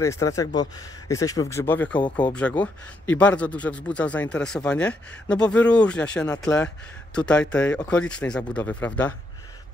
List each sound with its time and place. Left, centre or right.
0.0 s a man's voice: centre